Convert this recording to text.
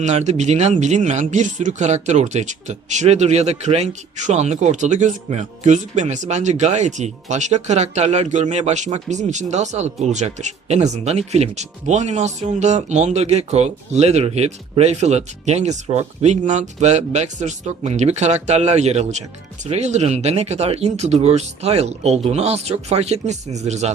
Filmlerde bilinen bilinmeyen bir sürü karakter ortaya çıktı. Shredder ya da Krang şu anlık ortada gözükmüyor. Gözükmemesi bence gayet iyi. Başka karakterler görmeye başlamak bizim için daha sağlıklı olacaktır. En azından ilk film için. Bu animasyonda Mondo Gecko, Leatherhead, Ray Fillet, Genghis Frog, Wingnut ve Baxter Stockman gibi karakterler yer alacak. Trailer'ın da ne kadar Into the Verse style olduğunu az çok fark etmişsinizdir zaten.